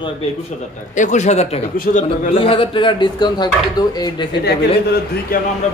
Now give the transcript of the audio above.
রাখবে 21,000 টাকা। 21,000 টাকা। 21,000 টাকা। 2,000 টাকার ডিসকাউন্ট থাকবে কিন্তু এই ড্রেসিং টেবিলে। ভিতরে দুই কেন আমরা।